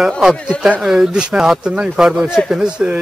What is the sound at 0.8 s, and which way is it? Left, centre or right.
Speech, centre.